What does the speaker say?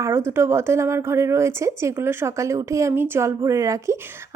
আরও দুটো বোতল আমার ঘরে রয়েছে, যেগুলো সকালে উঠেই আমি জল ভরে রাখি।